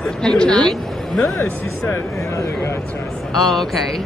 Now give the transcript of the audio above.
You tried? No, she said another guy tried. Oh, okay.